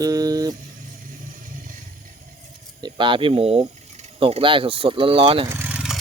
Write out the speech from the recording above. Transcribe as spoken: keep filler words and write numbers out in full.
บ นี่ปลาพี่หมู ตกได้สดๆร้อนๆนะครับ